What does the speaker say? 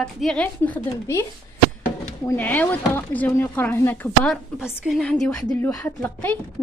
Direct نخدم به ونعاود. جاوني القرعة هنا كبار parce que هنا عندي واحد اللوحة تلقي.